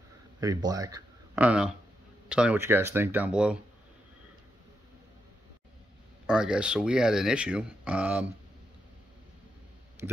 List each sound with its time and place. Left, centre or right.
0.4 s speech: centre
6.2 s speech: centre